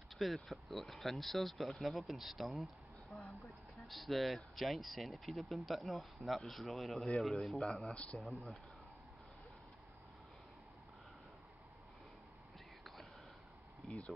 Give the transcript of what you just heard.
It's by the pincers, but I've never been stung. Oh, I'm going to It's the giant centipede I've been bitten off, and that was really, really They're really painful. Nasty, aren't they? Where are you going? He's